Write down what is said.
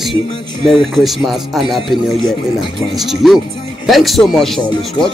You Merry Christmas and Happy New Year in advance to you. Thanks so much for always watching.